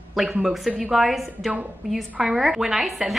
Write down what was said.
Like most of you guys don't use primer. When I said